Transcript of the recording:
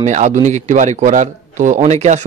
আধুনিক একটি বাড়ি করার। তো অনেকে আসলে।